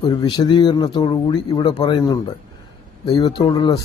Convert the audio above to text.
ഒരു വിശദീകരണത്തോടുകൂടി ഇവിടെ പറയുന്നുണ്ട്. ദൈവത്തോടുള്ള.